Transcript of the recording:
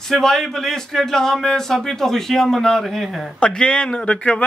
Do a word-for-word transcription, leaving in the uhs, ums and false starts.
सिवाय इबलीस के जहां में सभी तो खुशियां मना रहे हैं। Again.